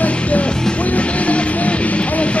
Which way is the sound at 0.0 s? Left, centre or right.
Left.